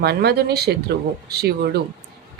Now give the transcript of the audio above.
మన్మధుని శత్రువు శివుడు.